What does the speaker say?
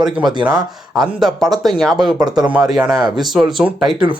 வரைக்கும் பார்த்தீங்கன்னா அந்த படத்தை ஞாபகப்படுத்துகிற மாதிரியான விஷுவல்ஸும் டைட்டில்.